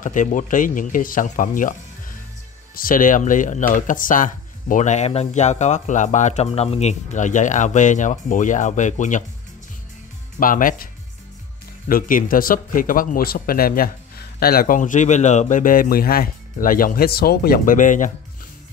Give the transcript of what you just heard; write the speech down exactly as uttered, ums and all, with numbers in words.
Có thể bố trí những cái sản phẩm như xê đê âm ly ở cách xa. Bộ này em đang giao các bác là ba trăm năm mươi nghìn, là dây a vê nha bác, bộ dây a vê của Nhật ba mét, được kèm theo sub khi các bác mua sub bên em nha. Đây là con gi bê lờ bê bê mười hai, là dòng hết số của dòng bê bê nha.